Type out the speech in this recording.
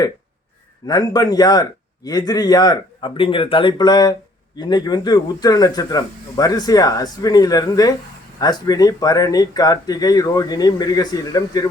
நண்பன் யார் எதிரி யார் அப்படிங்கிற தலைப்பில் இன்னைக்கு உத்திர நட்சத்திரம் வரிசையாக அஸ்வினியிலிருந்து அஸ்வினி, பரணி, கார்த்திகை, ரோகிணி, மிருகசீரிடம்,